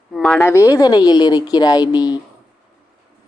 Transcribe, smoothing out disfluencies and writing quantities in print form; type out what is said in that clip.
மனவேதனையில் இருக்கிறாய் நீ.